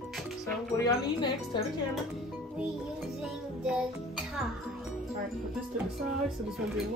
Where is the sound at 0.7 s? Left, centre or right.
Centre.